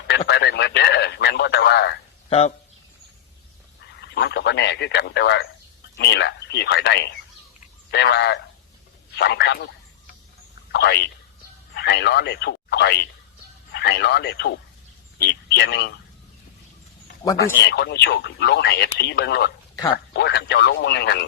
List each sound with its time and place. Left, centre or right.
0.3 s radio: left
4.1 s speech: left
10.7 s speech: left
17.3 s speech: left